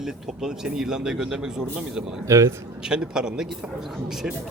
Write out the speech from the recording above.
Millet toplanıp seni İrlanda'ya göndermek zorunda mıyız amına? Evet. Kendi paranla git amına koyayım. Sen.